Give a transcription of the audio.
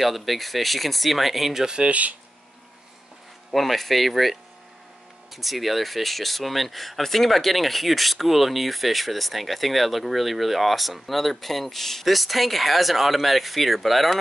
All the big fish. You can see my angelfish, one of my favorite. You can see the other fish just swimming. I'm thinking about getting a huge school of new fish for this tank. I think that would look really, really awesome. Another pinch. This tank has an automatic feeder, but I don't